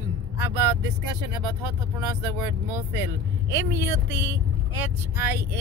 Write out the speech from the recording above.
About discussion about how to pronounce the word Muthil. Muthil.